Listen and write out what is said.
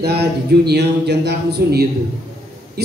De união, de andarmos unidos.